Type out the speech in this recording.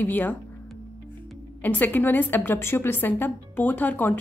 And second one is abruptio placenta. Both are